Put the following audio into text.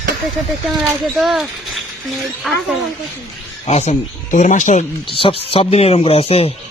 ছোট ছোট চামড়া আছে তো আসে না। আসেন। তোদের মাস্টার সব দিন এরকম করে আসে?